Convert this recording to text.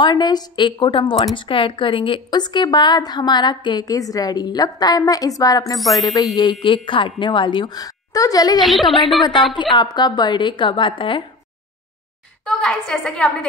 Varnish, एक coat हम varnish का ऐड करेंगे। उसके बाद हमारा cake is ready. लगता है मैं इस बार अपने बर्थडे पे यही केक काटने वाली हूँ। तो जल्दी जल्दी कमेंट में बताओ कि आपका बर्थडे कब आता है। तो गाइस जैसा कि आपने